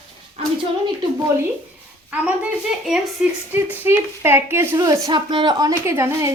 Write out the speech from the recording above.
আমি চলুন একটু বলি, আমাদের যে M63 package রয়েছে, আপনারা অনেকে জানেন। এই।